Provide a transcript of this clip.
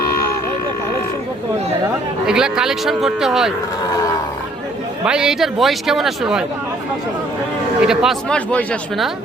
এগুলা কালেকশন করতে হয়। ভাই, এইটার বয়স কেমন আসবে ভাই? এটা 5 মাস বয়স আসবে না?